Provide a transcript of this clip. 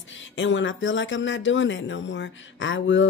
And when I feel like I'm not doing that no more, I will.